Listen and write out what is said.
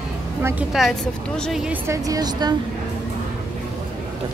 На китайцев тоже есть одежда.